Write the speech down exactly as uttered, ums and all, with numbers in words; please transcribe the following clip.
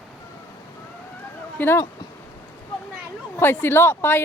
พี่น้อง ข่อยสิเลาะไป.